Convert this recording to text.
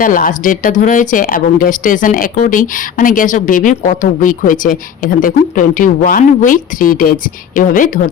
Last ডেটটা ধরা হয়েছে এবং গেস্টেশন অ্যাকর্ডিং মানে গ্যাস বেবির কত উইক হয়েছে। এখানে দেখুন 21 উইক 3 ডেজ এভাবে।